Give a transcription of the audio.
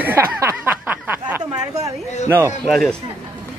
¿Va a tomar algo, David? No, gracias.